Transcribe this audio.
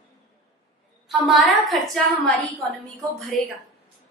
हमारा खर्चा हमारी इकोनॉमी को भरेगा।